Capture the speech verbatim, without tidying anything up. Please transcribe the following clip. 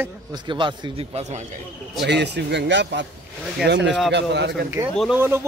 उसके बाद शिव जी के पास वहाँ गए, वही है शिव गंगा पात कैसा लगा आप लोगों को सुन के? बोलो बोलो।